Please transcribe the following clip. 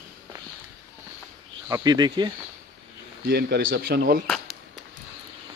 आप ये देखिए, ये इनका रिसेप्शन हॉल।